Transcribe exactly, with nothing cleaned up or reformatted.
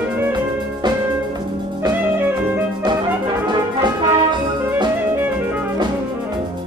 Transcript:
(no speech)